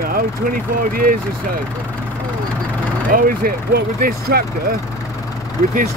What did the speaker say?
Now, 25 years or so. Oh, is it? What, with this tractor? With this